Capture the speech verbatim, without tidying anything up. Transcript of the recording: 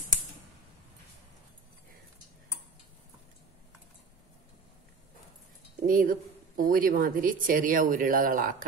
ഇനി ഇത് പൂരി മാതിരി ചെറിയ ഉരുളകളാക്കണം.